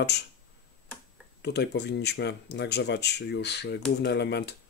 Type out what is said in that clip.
Tutaj powinniśmy nagrzewać już główny element.